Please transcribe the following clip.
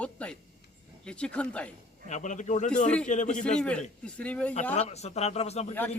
होत नाहीत याची खंत आहे. आपण आता केवढं डेव्हलप केलं बघितलं. तिसरी वेळ या 17-18 पासून आपण कधी.